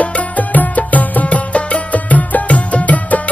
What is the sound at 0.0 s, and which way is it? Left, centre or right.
Music, left.